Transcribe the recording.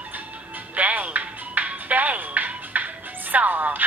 Bang, bang, saw.